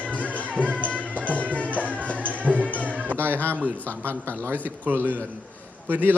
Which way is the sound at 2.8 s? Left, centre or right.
Right.